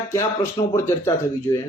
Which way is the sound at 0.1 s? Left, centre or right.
Centre.